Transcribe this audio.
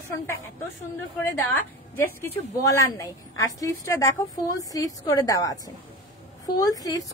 এত সুন্দর করে দেওয়া, জাস্ট কিছু বলার নাই। আর স্লিভসটা দেখো, ফুল স্লিভস করে দেওয়া আছে, ফুল স্লিভস।